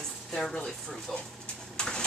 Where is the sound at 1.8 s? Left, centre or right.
Centre.